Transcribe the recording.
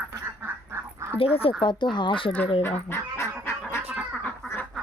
দেখেছো কত হাঁস এদের, এই দেখো।